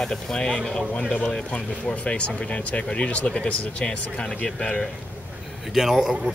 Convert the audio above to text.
To playing a 1AA opponent before facing Virginia Tech, or do you just look at this as a chance to kind of get better? Again, we're